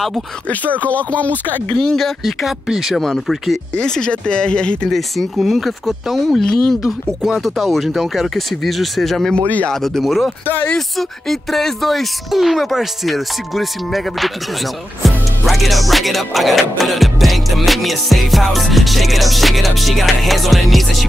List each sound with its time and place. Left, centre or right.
0.7 s speech: left
1.8 s music: centre
3.7 s speech: centre
4.8 s music: centre
10.4 s speech: left
11.0 s music: centre